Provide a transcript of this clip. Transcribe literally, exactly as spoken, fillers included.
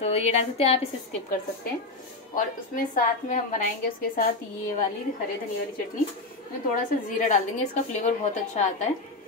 तो ये डाल सकते हैं आप, इसे स्किप कर सकते हैं। और उसमें साथ में हम बनाएंगे उसके साथ ये वाली हरे धनिया वाली चटनी। में थोड़ा सा ज़ीरा डाल देंगे, इसका फ्लेवर बहुत अच्छा आता है।